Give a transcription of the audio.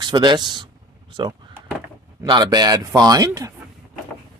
For this. So, not a bad find.